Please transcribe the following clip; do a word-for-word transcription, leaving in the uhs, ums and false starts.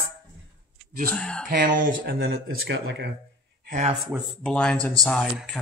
Just panels, and then it- it's got like a half with blinds inside. Kind.